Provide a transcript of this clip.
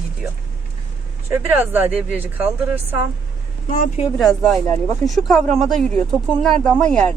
Gidiyor. Şöyle biraz daha debriyajı kaldırırsam ne yapıyor? Biraz daha ilerliyor. Bakın şu kavramada yürüyor. Topuğum nerede ama yerde.